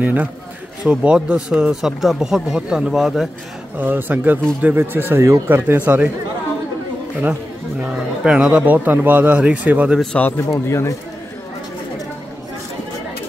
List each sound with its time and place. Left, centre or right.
0.0 s speech: centre
3.7 s speech: right
7.9 s speech: centre
10.1 s a man's voice: left
10.5 s speech: left